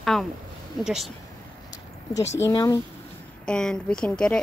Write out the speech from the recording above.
Just email me and we can get it.